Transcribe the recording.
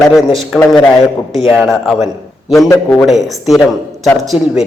വളരെ നിഷ്കളങ്കനായ കുട്ടിയാണ് അവൻ. എന്റെ കൂടെ സ്ഥിരം ചർച്ചിൽ വരും.